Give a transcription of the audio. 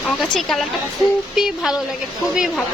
আমার কাছে এই কালারটা খুবই ভালো লাগে, খুবই ভালো।